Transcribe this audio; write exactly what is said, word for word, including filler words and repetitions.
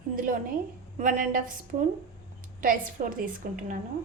ఇందులోనే one and half spoon rice flour తీసుకుంటున్నాను.